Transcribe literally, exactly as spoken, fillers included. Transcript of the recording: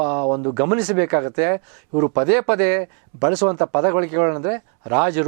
ಒಂದು ಗಮನಿಸಬೇಕಾಗತ್ತೆ. ಇವರು ಪದೇ ಪದೇ ಬಳಸುವಂಥ ಪದ ಬಳಕೆಗಳಂದರೆ ರಾಜರು.